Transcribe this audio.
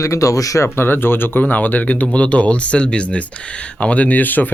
কিন্তু অবশ্যই আপনারা যোগাযোগ করবেন। আমাদের কিন্তু মূলত হোলসেল বিজনেস, আমাদের নিজস্ব।